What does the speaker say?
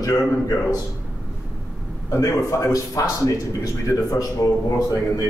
German girls. And it was fascinating because we did a First World War thing and they